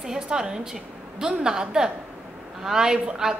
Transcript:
Esse restaurante, do nada. Ai,